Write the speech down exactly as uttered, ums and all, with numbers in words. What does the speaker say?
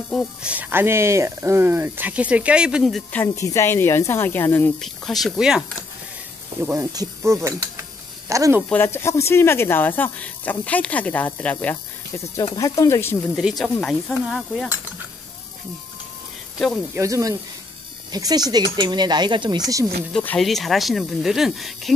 꼭 안에 어, 자켓을 껴입은 듯한 디자인을 연상하게 하는 B컷이고요. 요거는 뒷부분. 다른 옷보다 조금 슬림하게 나와서 조금 타이트하게 나왔더라고요. 그래서 조금 활동적이신 분들이 조금 많이 선호하고요. 조금 요즘은 백 세 시대이기 때문에 나이가 좀 있으신 분들도 관리 잘 하시는 분들은 굉장히